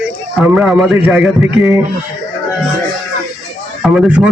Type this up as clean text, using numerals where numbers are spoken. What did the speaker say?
আমরা আমাদের জায়গা থেকে আমাদের।